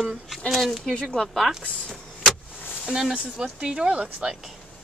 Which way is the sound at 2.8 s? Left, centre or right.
Centre.